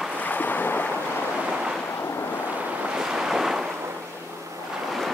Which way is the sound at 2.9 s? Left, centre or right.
Centre.